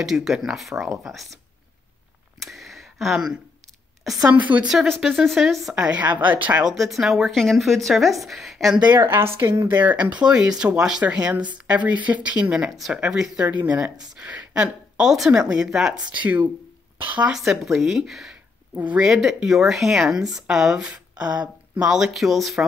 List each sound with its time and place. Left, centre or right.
0.0 s speech: centre
2.4 s a sound: centre
4.0 s a woman's voice: centre
5.8 s speech: centre
6.6 s speech: centre
9.0 s speech: right; by 13.6 s centre
13.6 s speech: right; by 16.0 s centre
16.1 s speech: centre
17.3 s speech: centre
18.3 s a sound: centre
19.1 s speech: centre